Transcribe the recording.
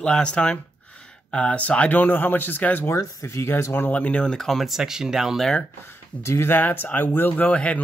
Last time. So I don't know how much this guy's worth. If you guys want to let me know in the comment section down there, do that. I will go ahead and